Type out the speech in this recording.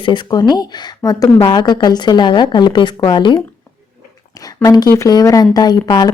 వేసేసుకొని మొత్తం బాగా కలిసేలాగా కలిపేసుకోవాలి. మనకి ఈ ఫ్లేవర్ అంతా ఈ పాల.